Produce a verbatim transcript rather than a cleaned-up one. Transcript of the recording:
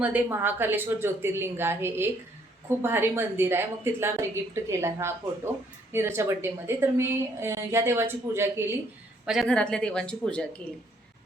मध्ये महाकालेश्वर ज्योतिर्लिंग आहे एक, खूप भारी मंदिर आहे. मग तिथला गिफ्ट केला हा फोटो नीरजच्या बड्डेमध्ये. तर मी अं, ह्या देवाची पूजा केली, माझ्या घरातल्या देवांची पूजा केली.